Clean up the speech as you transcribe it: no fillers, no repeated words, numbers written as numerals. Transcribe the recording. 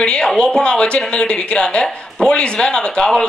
ஓப்பனா வச்சு நின்றுகிட்டு விற்கிறாங்க. போலீஸ் வேன் அதை காவல்.